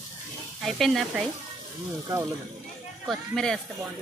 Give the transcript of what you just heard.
అయిపోయిందా ఫ్రై? ఇంకా అవ్వలేదండి. కొత్తిమీర వేస్తే బాగుంటుంది.